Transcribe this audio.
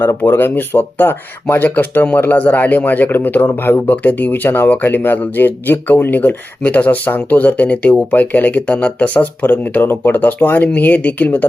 पोरगा. मी स्वतः माझ्या कस्टमरला जर आले माझ्याकडे मित्रांनो भाविक भक्त देवीच्या नावाखाली, मी जे जे कौल निघल मी तसा सांगतो. जर त्याने ते उपाय केला की त्यांना तसाच फरक मित्रांनो पडत असतो. आणि मी हे देखील मित्रांनो.